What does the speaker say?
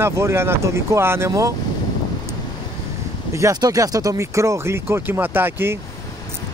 Βορειοανατολικό άνεμο. Γι' αυτό και αυτό το μικρό γλυκό κυματάκι.